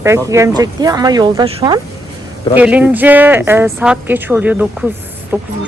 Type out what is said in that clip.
Belki gelmeyecek diye ama yolda şu an. Gelince saat geç oluyor. 9, 9.